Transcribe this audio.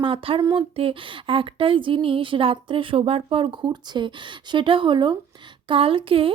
মাথার মধ্যে একটাই জিনিস রাত্রে শোবার পর ঘুরছে, সেটা হলো কালকে।